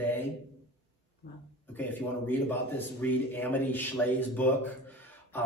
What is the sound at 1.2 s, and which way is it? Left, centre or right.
Speech, left.